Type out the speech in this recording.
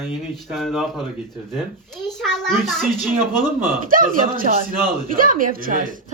Yeni iki tane daha para getirdim. İnşallah. Bu ikisi için yapalım mı? Bir daha mı yapacağız? Kazanan ikisini alacağım. Bir daha mı yapacağız? Evet.